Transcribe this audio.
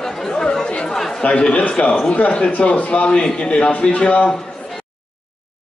Takže děcka, ukažte, co s vámi Kitty nacvičila.